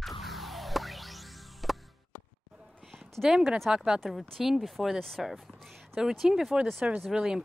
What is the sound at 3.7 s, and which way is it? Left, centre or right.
Speech, centre.